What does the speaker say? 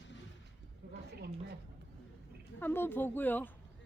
한번 보고요.